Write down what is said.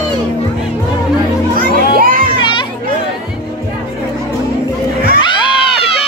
Yeah!